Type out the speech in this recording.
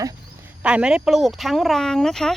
ต่ายไม่ได้ปลูกทั้งรางนะคะ